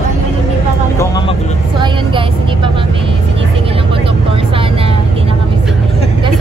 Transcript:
Ayun, hindi pa kami. Ikaw nga magulo. So ayun guys, hindi pa kami sinisingil ng konduktor. Sana hindi na kami singilin. Kasi